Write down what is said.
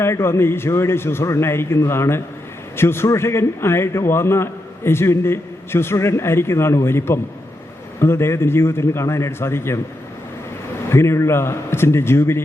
ആയിട്ട് വന്ന ഈശോയുടെ ശുശ്രൂഷകനായിരിക്കുന്നതാണ്, ശുശ്രൂഷകൻ ആയിട്ട് വന്ന യേശുവിന്റെ ശുശ്രൂഷകൻ ആയിരിക്കുന്നതാണ് വലിപ്പം. അത് അദ്ദേഹത്തിന്റെ ജീവിതത്തിൽ കാണാനായിട്ട് സാധിക്കും. അങ്ങനെയുള്ള അച്ഛന്റെ ജൂബിലി.